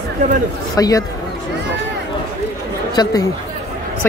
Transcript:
सैयद, चलते हैं।